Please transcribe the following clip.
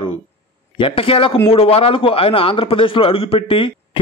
ఎట్టకేలకు 3 వారాలకు ఆయన ఆంధ్రప్రదేశ్లో అడుగుపెట్టి.